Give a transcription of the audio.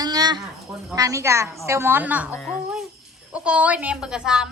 ทางนี้กะแซลมอนเนาะ โอ้โหย โอ้โหย แนมเบิ่งกะซ้ำ